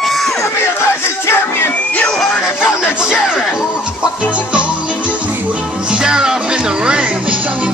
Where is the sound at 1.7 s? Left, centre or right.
Left.